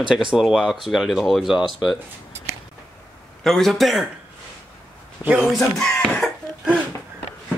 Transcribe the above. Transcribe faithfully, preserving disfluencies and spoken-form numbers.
It'll take us a little while because we gotta do the whole exhaust, but... Oh, he's up there! Yo, he's up there!